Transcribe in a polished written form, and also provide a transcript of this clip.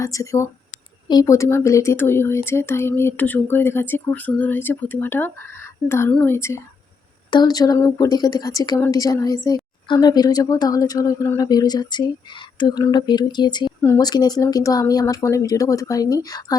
আচ্ছা দেখো, এই প্রতিমা ব্লেড দিয়ে তৈরি হয়েছে, তাই আমি একটু জুম করে দেখাচ্ছি। খুব সুন্দর হয়েছে প্রতিমাটা, দারুণ হয়েছে। তাহলে চলো আমি উপর দিকে দেখাচ্ছি কেমন ডিজাইন হয়েছে। আমরা বেরোয় যাবো, তাহলে চলো এখন আমরা বেরোয় যাচ্ছি। তো এখন আমরা বেরোয় গিয়েছি। মোমোজ কিনেছিলাম, কিন্তু আমি আমার ফোনে ভিডিওটা করতে পারিনি। আর।